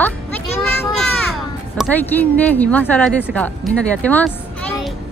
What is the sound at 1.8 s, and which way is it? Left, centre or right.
A woman's voice, centre.